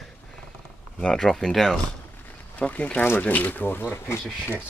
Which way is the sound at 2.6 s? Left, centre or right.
Left.